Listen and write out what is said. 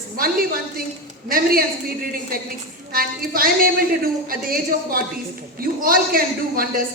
Only one thing, memory and speed reading techniques. And if I am able to do at the age of 40s, you all can do wonders.